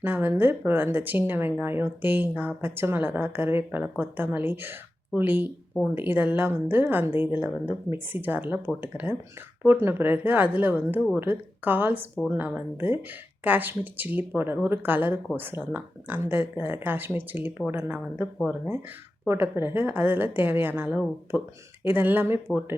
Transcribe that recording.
நான் வந்து இப்போ அந்த சின்ன வெங்காயம், தேங்காய், பச்சை மிளகா, கருவேப்பிலை, கொத்தமல்லி, புளி, பூண்டு இதெல்லாம் வந்து அந்த இதில் வந்து மிக்ஸி ஜாரில் போட்டுக்கிறேன். போட்டின பிறகு அதில் வந்து ஒரு 1/4 ஸ்பூன் நான் வந்து காஷ்மீர் சில்லி பவுடர், ஒரு கலருக்கோசரம் தான் அந்த காஷ்மீர் சில்லி பவுடர் நான் வந்து போடுறேன். போட்ட பிறகு அதில் தேவையான அளவு உப்பு இதெல்லாமே போட்டு.